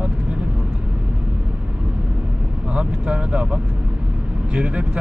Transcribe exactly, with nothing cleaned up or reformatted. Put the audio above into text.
Gidelim burada. Aha bir tane daha bak. Geride bir tane.